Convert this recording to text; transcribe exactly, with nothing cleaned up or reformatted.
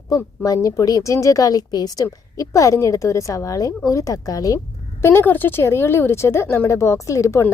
ഉപ്പും മഞ്ഞപ്പൊടിയും ginger garlic പേസ്റ്റും ഇപ്പം അരിഞ്ഞെടുത്ത ഒരു സവാളയും ഒരു തക്കാളിയും പിന്നെ കുറച്ച് ചെറിയുള്ളി ഉരിച്ചത് നമ്മുടെ ബോക്സിൽ ഇരിപ്പുണ്ട്.